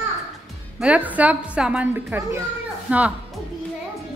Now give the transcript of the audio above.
मतलब सब सामान बिखर गया। हाँ।